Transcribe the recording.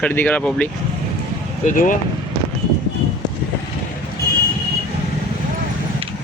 ખરીદી કરવા પબ્લિક. તો જુઓ.